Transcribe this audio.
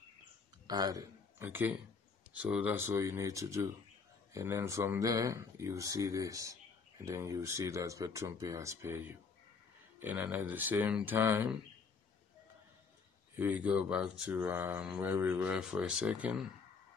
Add it. Okay, so that's all you need to do. And then from there, you see this, and then you see that PetronPay has paid you. And then at the same time, we go back to where we were for a second.